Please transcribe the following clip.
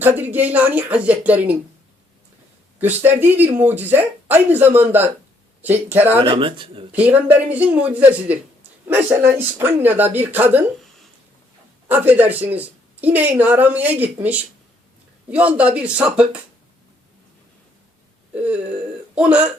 Kadir Geylani Hazretleri'nin gösterdiği bir mucize aynı zamanda keramet, evet. Peygamberimizin mucizesidir. Mesela İspanya'da bir kadın, affedersiniz, ineğini aramaya gitmiş. Yolda bir sapık ona